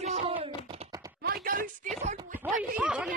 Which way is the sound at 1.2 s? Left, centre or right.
Right.